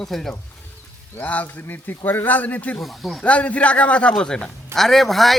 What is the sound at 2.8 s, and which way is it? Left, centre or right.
Speech, centre.